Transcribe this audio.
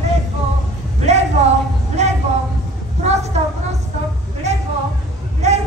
Lewo, w lewo, w lewo, prosto, prosto, w lewo, w lewo.